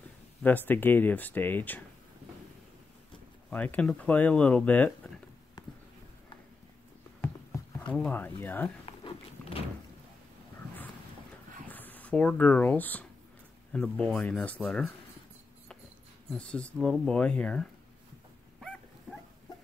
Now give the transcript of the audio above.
Investigative stage. Liking to play a little bit, but not a lot yet. Four girls and a boy in this litter. This is the little boy here.